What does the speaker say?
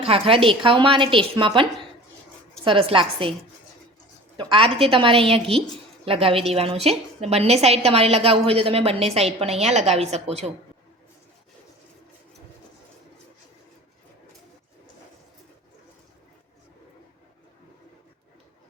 ખાખરા દેખાવમાં અને ટેસ્ટમાં પણ સરસ લાગશે. તો આ રીતે તમારે અહીંયા ઘી લગાવી દેવાનું છે. બંને સાઈડ તમારે લગાવવું હોય તો તમે બંને સાઈડ પણ અહીંયા લગાવી શકો છો.